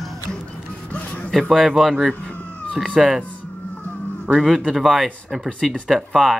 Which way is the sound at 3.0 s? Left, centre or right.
Centre.